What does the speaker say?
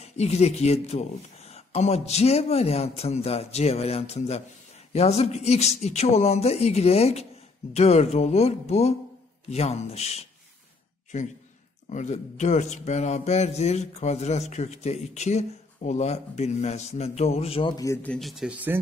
Y 7 oldu. Amma C variantında yazıb ki, x 2 olanda y 4 olur. Bu yanlış. Çünki orada 4 bərabərdir kvadrat kökdə 2 ola bilməz. Doğru cavab 7-ci testin.